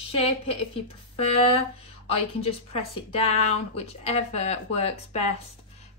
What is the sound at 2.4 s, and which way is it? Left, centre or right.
Speech, centre.